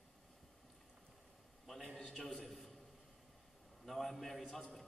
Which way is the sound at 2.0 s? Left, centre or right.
Centre.